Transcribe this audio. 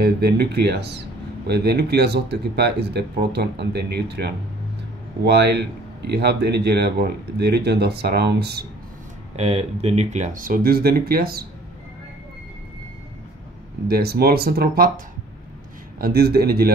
The nucleus, where the nucleus what occupy is the proton and the neutron, while you have the energy level, the region that surrounds the nucleus. So this is the nucleus, the small central part, and this is the energy level.